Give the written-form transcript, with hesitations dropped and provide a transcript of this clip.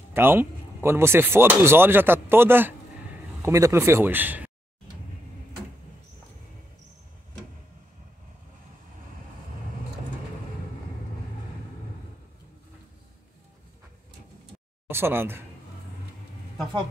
Então, quando você for abrir os olhos, já tá toda comida pelo ferrugem. Funcionando. Tá faltando.